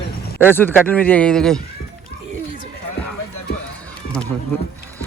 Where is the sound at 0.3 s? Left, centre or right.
Centre.